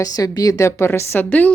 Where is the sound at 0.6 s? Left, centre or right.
Left.